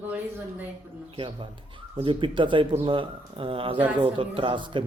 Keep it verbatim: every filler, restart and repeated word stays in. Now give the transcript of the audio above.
गोळीच बंद आहे पूर्ण. क्या बात आहे. म्हणजे पित्ताचाही पूर्ण अं, आजार जो होता, त्रास कमी.